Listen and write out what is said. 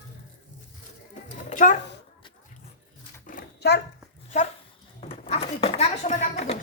সর সর সর, আসছি কামের সময় কাম করতে।